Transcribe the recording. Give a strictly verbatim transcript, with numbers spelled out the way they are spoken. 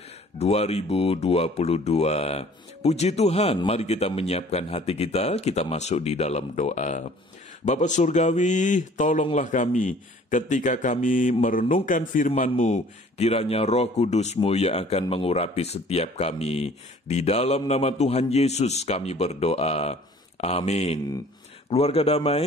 dua ribu dua puluh dua. Puji Tuhan, mari kita menyiapkan hati kita, kita masuk di dalam doa. Bapa Surgawi, tolonglah kami ketika kami merenungkan firman-Mu, kiranya Roh Kudus-Mu yang akan mengurapi setiap kami. Di dalam nama Tuhan Yesus kami berdoa. Amin. Keluarga damai,